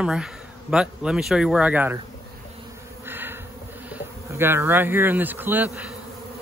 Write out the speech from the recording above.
But let me show you where I got her. I've got her right here in this clip.